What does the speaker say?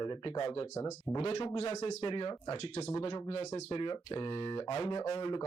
Replika alacaksanız. Bu da çok güzel ses veriyor. Açıkçası bu da çok güzel ses veriyor. Aynı ağırlık,